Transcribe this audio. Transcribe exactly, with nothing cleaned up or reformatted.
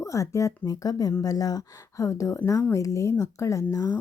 ಆಧ್ಯಾತ್ಮಿಕ ಬೆಂಬಲ. ಹೌದು, ನಾವು ಇಲ್ಲಿ ಮಕ್ಕಳನ್ನು.